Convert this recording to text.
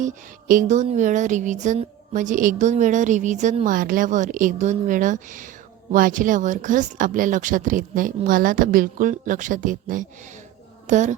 एक दोन वेळा रिव्हिजन, म्हणजे एक दोन वेळा रिव्हिजन मारल्यावर, एक दोन वेळा वाचल्यावर खरंच आपल्या लक्षात येत नाही. मला तर बिलकुल लक्षात येत नाही. तर.